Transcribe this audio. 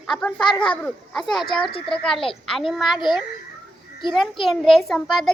आपण फार घाबरू असं ह्याच्यावर चित्र काढले. आणि मागे किरण केंद्रे संपादक.